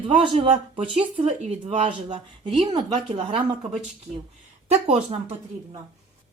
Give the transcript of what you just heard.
Відважила, почистила і відважила рівно 2 кг кабачків. Також нам потрібно.